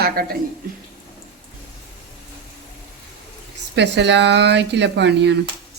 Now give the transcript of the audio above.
ആക്കട്ടെ. ഇനി സ്പെഷ്യലായിട്ടുള്ള പണിയാണ്.